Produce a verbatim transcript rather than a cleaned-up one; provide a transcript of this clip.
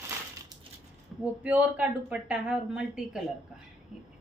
वो प्योर का दुपट्टा है और मल्टी कलर का।